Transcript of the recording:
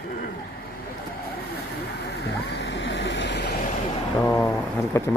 ก็ท่านก็จะ